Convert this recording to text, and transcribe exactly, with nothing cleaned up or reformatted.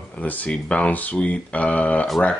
Let's see, Bounsweet, uh, Iraq.